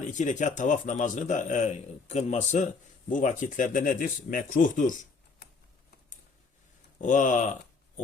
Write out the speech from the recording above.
İki rekat tavaf namazını da kılması bu vakitlerde nedir? Mekruhtur. Ve